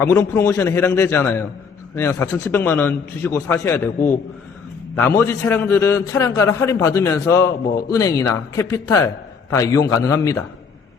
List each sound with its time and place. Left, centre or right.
0.0 s a man's voice: centre